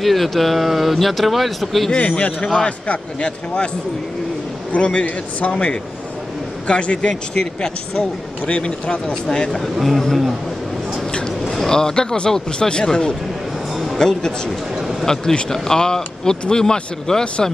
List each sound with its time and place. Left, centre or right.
0.0 s speech: centre
2.0 s speech: left
4.7 s speech: left
6.7 s speech: left
9.6 s speech: centre
11.1 s a sound: left
11.6 s speech: centre